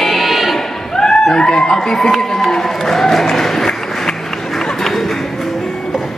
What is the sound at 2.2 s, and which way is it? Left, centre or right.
Speech, centre.